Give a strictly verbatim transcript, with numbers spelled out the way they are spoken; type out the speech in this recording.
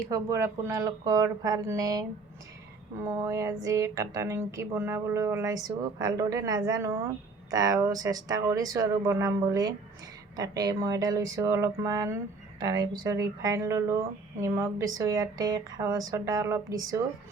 কি খবৰ আপোনালোকৰ, ভালনে? মই আজি কাটা নিমকি বনাবলৈ ওলাইছোঁ। ভালদৰে নাজানো, তাও চেষ্টা কৰিছোঁ আৰু বনাম বুলি। তাকে ময়দা লৈছোঁ অলপমান, তাৰে পিছত ৰিফাইন ল'লোঁ, নিমখ দিছোঁ, ইয়াতে খোৱা চ'ডা অলপ দিছোঁ।